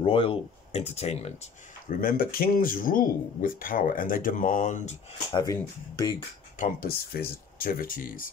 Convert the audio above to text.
Royal entertainment. Remember, kings rule with power and they demand having big, pompous festivities.